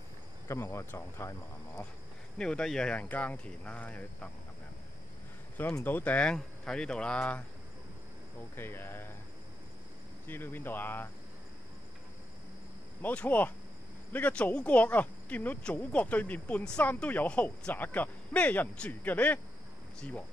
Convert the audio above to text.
今日我嘅狀態麻麻，呢度得意啊，有人耕田啦，有啲凳咁樣。上唔到頂，睇呢度啦，OK 嘅。知呢邊度啊？冇錯，你嘅祖國啊，見到祖國對面半山都有豪宅㗎，咩人住嘅呢？唔知喎。